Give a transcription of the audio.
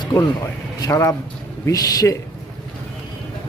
ISKCON নয়, সারা বিশ্বে।